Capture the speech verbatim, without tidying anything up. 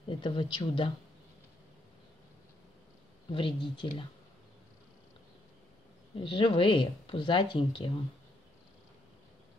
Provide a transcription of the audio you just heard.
Этого чуда вредителя. Живые, пузатенькие он.